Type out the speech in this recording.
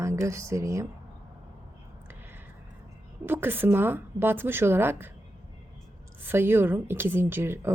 Göstereyim. Bu kısma batmış olarak sayıyorum. 2 zincir.